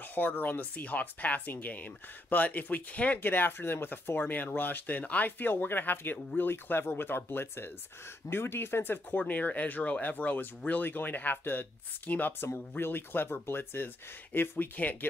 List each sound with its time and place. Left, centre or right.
0.1 s speech: left
9.1 s speech: left